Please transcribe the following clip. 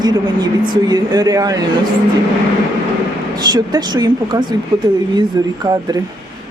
Відірвані від цієї реальності, що те, що їм показують по телевізорі кадри,